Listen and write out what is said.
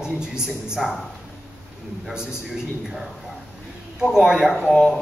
天主聖三，有少少牽強啊。不過有一個。